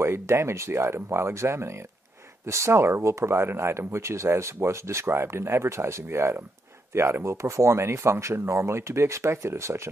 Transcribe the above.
Way damage the item while examining it. The seller will provide an item which is as was described in advertising the item. The item will perform any function normally to be expected of such an